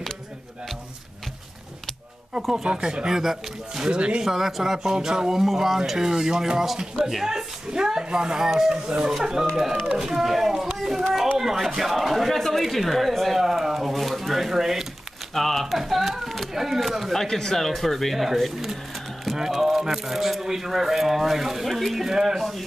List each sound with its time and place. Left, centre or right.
2.5 s speech: centre
3.9 s speech: right
4.2 s speech: centre
10.8 s a sound: centre
11.3 s speech: centre
13.4 s pigeon: centre
15.3 s a sound: centre
17.1 s speech: centre